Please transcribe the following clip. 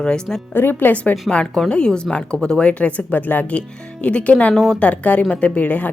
ರೈಸ್ನ replacement ಮಾಡಿಕೊಂಡು use ಮಾಡ್ಕೋಬೋದು white ರೈಸಿಗೆ ಬದಲಾಗಿ. ಇದಕ್ಕೆ ನಾನು ತರಕಾರಿ ಮತ್ತು ಬೇಳೆ ಹಾಕಿ.